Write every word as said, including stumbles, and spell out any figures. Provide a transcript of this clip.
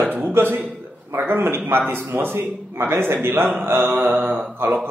Juga sih, mereka menikmati semua sih. Makanya saya bilang uh, kalau.